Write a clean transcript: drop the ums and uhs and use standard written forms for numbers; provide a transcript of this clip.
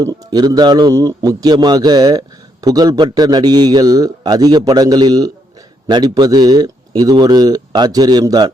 இருந்தாலும் முக்கியமாக புகழ்பெற்ற நடிகைகள் அதிக படங்களில் நடிப்பது இது ஒரு ஆச்சரியம்தான்.